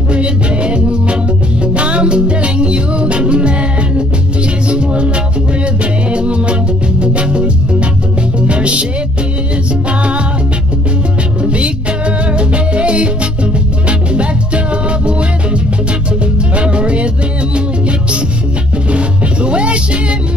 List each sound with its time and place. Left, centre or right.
0.1 s music: right
4.6 s music: right
9.8 s music: right
11.4 s music: right